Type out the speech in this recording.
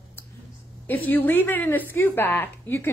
If you leave it in the scoot back, you can